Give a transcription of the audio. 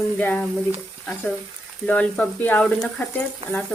द्या, म्हणजे असं लॉलीपॉप बी आवडीनं खातात आणि असं.